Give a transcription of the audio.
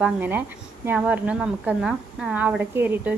അങ്ങനെ ഞാൻ പറഞ്ഞു നമുക്കെന്നാൽ അവിടെ കയറിയിട്ട്.